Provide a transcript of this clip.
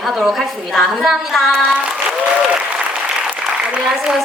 하도록 하겠습니다. 감사합니다. 안녕하세요.